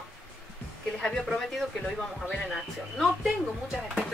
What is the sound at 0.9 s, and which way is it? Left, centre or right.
A woman's voice, centre.